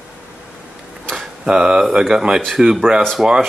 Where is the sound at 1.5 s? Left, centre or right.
Centre.